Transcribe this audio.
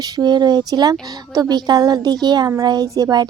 শুয়ে রয়েছিলাম। তো বিকালের দিকে আমরা এই যে বাইরে।